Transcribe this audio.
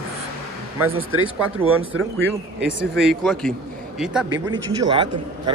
Mais uns 3, 4 anos tranquilo esse veículo aqui. E tá bem bonitinho de lata. O cara